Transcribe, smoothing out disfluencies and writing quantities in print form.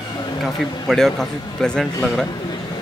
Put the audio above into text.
काफ़ी बढ़िया और काफ़ी प्लेजेंट लग रहा है।